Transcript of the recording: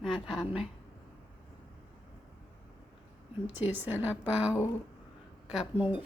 น่าทานไหม ขนมจีบซาลาเปา กับหมู